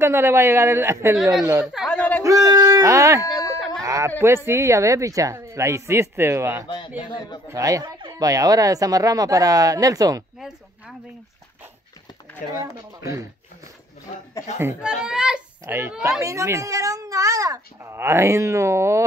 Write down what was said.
No le va a llegar el olor. Ah, no le gusta. Ah, pues sí, ya ves, bicha. La hiciste, va. Vaya, vaya, ahora esa marrama para Nelson. Nelson, ah, venga. Ahí está. A mí no me dieron nada. Ay, no.